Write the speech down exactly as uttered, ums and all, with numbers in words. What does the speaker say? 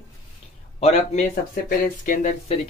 और अब मैं सबसे पहले इसके अंदर इस तरीके।